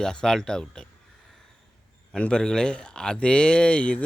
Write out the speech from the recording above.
அசால்ட்டாக விட்டேன். நண்பர்களே, அதே இது.